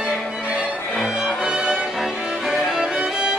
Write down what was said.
(no speech)